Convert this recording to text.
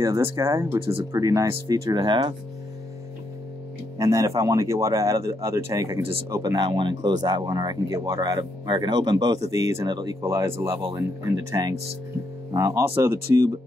This guy, which is a pretty nice feature to have. And then if I want to get water out of the other tank, I can just open that one and close that one, or I can get water out of, or I can open both of these and it'll equalize the level in the tanks. Also, the tube